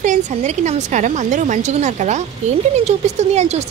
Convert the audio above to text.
Friends, అందరికీ నమస్కారం. అందరూ మంచిగున్నారు కదా? ఏంటి నేను చూపిస్తుంది అని చూస్తున్నారు.